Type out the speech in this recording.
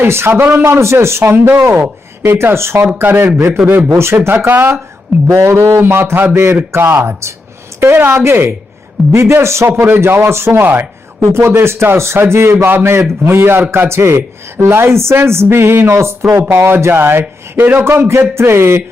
সাধারণ মানুষের সন্দেহ, এটা সরকারের ভেতরে বসে থাকা বড় মাথাদের কাজ। এর আগে বিদেশ সফরে যাওয়ার সময় উপদেষ্টা সজীব আহমেদ ভূঁইয়ার কাছে লাইসেন্সবিহীন অস্ত্র পাওয়া যায়। এরকম ক্ষেত্রে